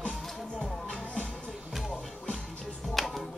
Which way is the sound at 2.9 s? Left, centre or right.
Centre.